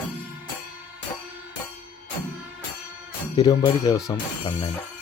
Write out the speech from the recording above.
Thiruvambady Devaswom Kannan.